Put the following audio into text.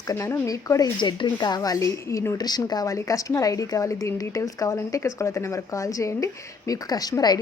మీకు కూడా ఈ జెడ్ డ్రింక్ కావాలి, ఈ న్యూట్రిషన్ కావాలి, కస్టమర్ ఐడి కావాలి, దీని డీటెయిల్స్ కావాలంటే ఇక్కడ స్క్రోల్ అవుతున్న నెంబర్కి కాల్ చేయండి. మీకు కస్టమర్ ఐడి.